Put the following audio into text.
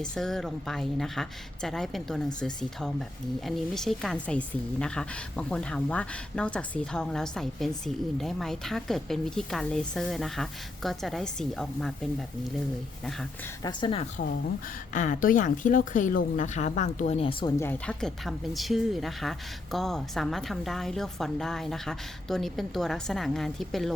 เซอร์ลงไปนะคะ จะได้เป็นตัวหนังสือสีทองแบบนี้ อันนี้ไม่ใช่การใส่สีนะคะ บางคนถามว่านอกจากสีทองแล้วใส่เป็นสีอื่นได้ไหม ถ้าเกิดเป็นวิธีการเลเซอร์นะคะ ก็จะได้สีออกมาเป็นแบบนี้เลยนะคะ ลักษณะของตัวอย่างที่เราเคยลงนะคะ บางตัวเนี่ยส่วนใหญ่ถ้าเกิดทำเป็นชื่อนะคะ ก็สามารถทำได้เลือกฟอนต์ได้นะคะ ตัวนี้เป็นตัวลักษณะงานที่เป็น